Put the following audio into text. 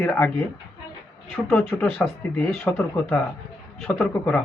আগে ছোট ছোট শাস্তি দিয়ে সতর্ক করা।